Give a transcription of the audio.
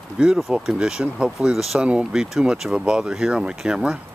Beautiful condition. Hopefully the sun won't be too much of a bother here on my camera.